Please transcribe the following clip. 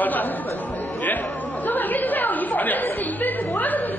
예? 좀 얘기해주세요. 이거 아니요. 어땠는지 이벤트 뭐 하셨는지.